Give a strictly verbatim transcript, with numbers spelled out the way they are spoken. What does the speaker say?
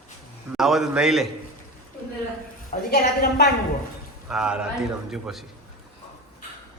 આવો તો નહીં લે. હજી ક્યાં રાતે રમવાનું હોય? હા, રાતે રમજો પછી.